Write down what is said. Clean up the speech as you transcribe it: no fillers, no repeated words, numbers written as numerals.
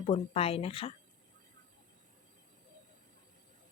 บนไปนะคะ